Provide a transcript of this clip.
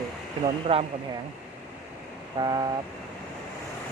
ถนนรามคำแหง ครับ